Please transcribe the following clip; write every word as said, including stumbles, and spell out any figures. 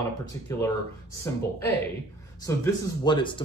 A particular symbol A. So this is what it's